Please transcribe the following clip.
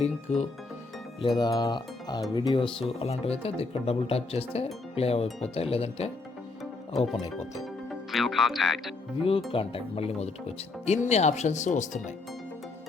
Link లేదా videos అలాంటివి అయితే ఇక్కడ డబుల్ ట్యాప్ చేస్తే ప్లే అయిపోతాయి, లేదంటే ఓపెన్ అయిపోతాయి. View contact. View contact మళ్ళీ మొదటికి వచ్చింది. ఇన్ని ఆప్షన్స్ వస్తున్నాయి.